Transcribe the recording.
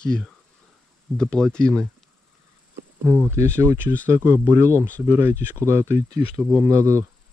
До плотины. Вот, если вы через такой бурелом собираетесь куда-то идти, чтобы вам надо.